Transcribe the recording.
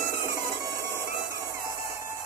(no speech)